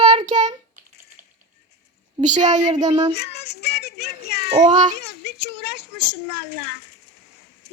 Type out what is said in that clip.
Varken bir şey hayır demem. Hadi bin ya. Oha. Gidiyoruz, hiç uğraşma şunlarla.